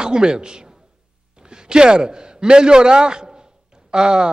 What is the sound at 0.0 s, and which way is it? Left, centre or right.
A man's voice, right.